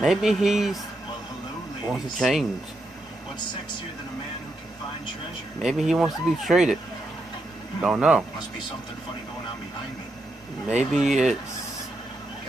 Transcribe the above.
Maybe he's wants to change. What's sexier than a man who can find treasure? Maybe he wants to be traded. Don't know. Must be something funny going on behind me. Maybe it's